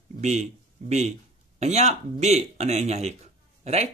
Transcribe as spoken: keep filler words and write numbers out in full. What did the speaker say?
બે, બે, અહીંયા બે અને અહીંયા એક, રાઈટ?